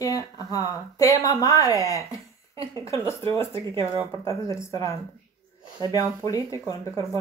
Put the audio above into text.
Ah, tema mare! Con le nostre ostriche che avevamo portato dal ristorante. Le abbiamo pulite con il bicarbonato.